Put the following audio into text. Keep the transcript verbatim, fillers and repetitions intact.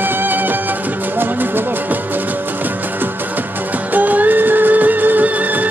Μπράβο Νίκο, δώσ' το.